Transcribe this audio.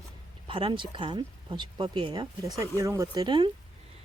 바람직한 번식법이에요. 그래서 이런 것들은